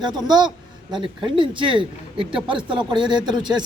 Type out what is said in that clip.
ఉందో దాన్ని ఖండించి ఎట్టి పరిస్థితుల్లో కూడా ఏదైతే నువ్వు చేసి.